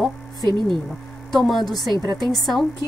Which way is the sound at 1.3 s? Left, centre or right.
Centre.